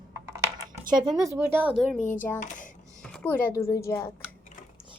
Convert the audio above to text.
Çöpümüz burada durmayacak. Burada duracak.